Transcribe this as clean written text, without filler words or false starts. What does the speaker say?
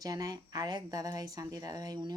জানাই। আর এক দাদাভাই, শান্তি দাদাভাই, উনি।